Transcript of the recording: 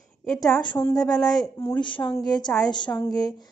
এটা সন্ধেবেলায় মুড়ির সঙ্গে, চায়ের সঙ্গে।